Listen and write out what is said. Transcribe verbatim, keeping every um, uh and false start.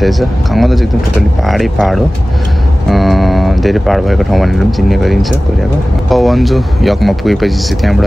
छ। काङवन्डो चाहिँ एकदम टोटली पहाडै पहाड हो, धेरै पहाड भएको ठाउँ भनेर पनि चिन्ने गरिन्छ कोरियाको। वन्जु यकमा पुगेपछि चाहिँ त्यहाँबाट।